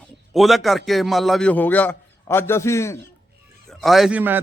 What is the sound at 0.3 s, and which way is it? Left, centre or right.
A man's voice, centre.